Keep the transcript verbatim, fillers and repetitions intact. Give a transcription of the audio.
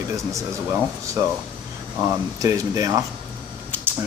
Business as well. So um, today's my day off.